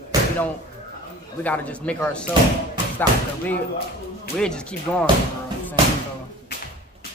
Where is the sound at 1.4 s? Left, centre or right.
Centre.